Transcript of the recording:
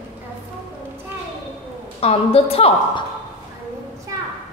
A football terrible. On the top. On the top.